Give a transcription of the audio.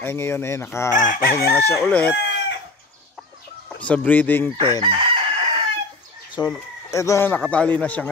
Ay ngayon eh nakapahinga na siya ulit sa breeding pen. So ito na, nakatali na siya.